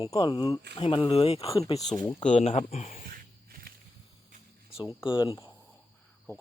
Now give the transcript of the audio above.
ผมก็ให้มันเลื้อยขึ้นไปสูงเกินนะครับ สูงเกิน ผม